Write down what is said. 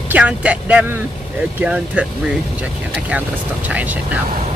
Can't take them. They can't take me. I'm joking. Okay, I'm gonna stop chatting shit now.